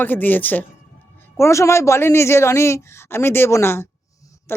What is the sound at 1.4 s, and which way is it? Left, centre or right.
Speech, left.